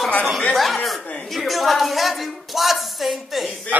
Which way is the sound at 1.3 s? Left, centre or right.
Centre.